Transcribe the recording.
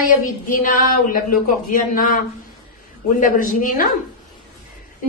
بيدينا ولا ب le corps ديالنا ولا برجلينا.